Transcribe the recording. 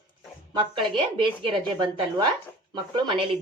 ಮಕ್ಕಳಿಗೆ ಬೇಸಿಗೆ ರಜೆ ಬಂತಲ್ವಾ, ಮಕ್ಕಳು ಮನೇಲಿ.